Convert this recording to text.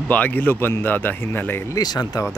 ಬಾಗಿಲು ಬಂದಾದ ಹಿನ್ನೆಲೆಯಲ್ಲಿ ಶಾಂತವಾದ.